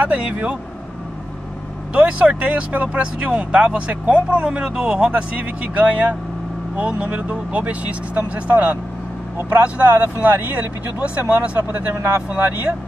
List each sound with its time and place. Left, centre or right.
0.0 s speech: right
2.0 s speech: right
4.5 s speech: right